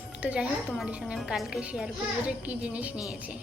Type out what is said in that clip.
তো যাই হোক, তোমাদের সঙ্গে আমি কালকে শেয়ার করবো যে কী জিনিস নিয়েছি।